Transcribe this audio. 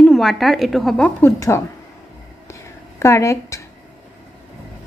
Water, এইটো হ'ব শুদ্ধ, কাৰেক্ট।